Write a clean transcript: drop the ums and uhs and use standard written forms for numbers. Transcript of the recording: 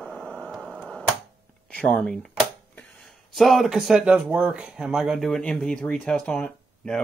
Charming. So the cassette does work. Am I going to do an MP3 test on it? No.